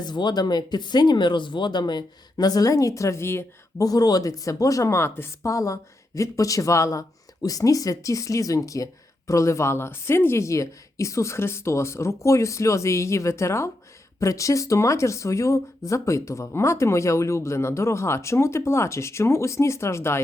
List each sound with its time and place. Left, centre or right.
0.0 s speech: left
3.8 s speech: left
5.5 s speech: left